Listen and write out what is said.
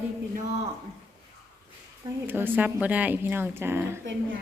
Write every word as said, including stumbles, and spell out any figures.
ดีพี่น้อง โทรศัพท์บ่ได้พี่น้องจ้า เป็นหยัง